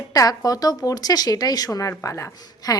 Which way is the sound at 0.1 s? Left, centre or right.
Left.